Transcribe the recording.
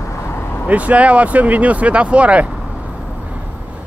Лично я во всем виню светофоры.